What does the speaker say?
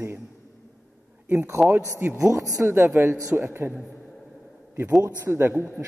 Sehen. Im Kreuz die Wurzel der Welt zu erkennen, die Wurzel der guten